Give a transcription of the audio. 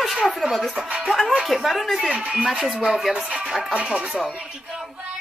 Not sure how I feel about this one. Well, I like it, but I don't know if it matches well with the other, like, other part of the song.